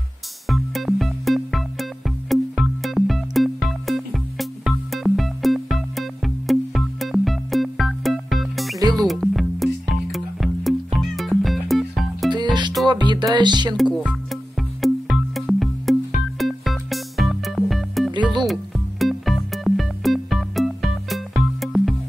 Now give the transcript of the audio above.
Лилу. Ты что объедаешь щенков? Лилу.